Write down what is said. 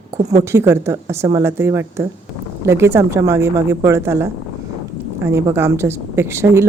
खूप मोठी करतं असं मला तरी वाटतं. लगेच आमच्या मागे मागे पळत आला आणि बघा, आमच्यापेक्षाही.